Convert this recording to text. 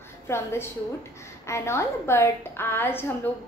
from the shoot and all, but आज हम लोग।